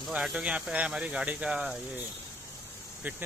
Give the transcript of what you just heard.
तो ऑटो के यहाँ पे है हमारी गाड़ी का ये फिटनेस।